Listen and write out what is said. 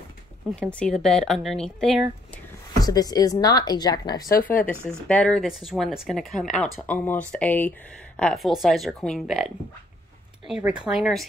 You can see the bed underneath there. So this is not a jackknife sofa. This is better. This is one that's going to come out to almost a full-size or queen bed. Your recliners